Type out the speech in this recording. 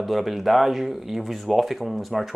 Durabilidade e o visual fica um smartwatch.